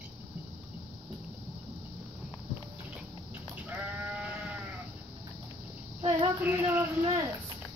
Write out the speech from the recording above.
Wait, how come you don't have a mask?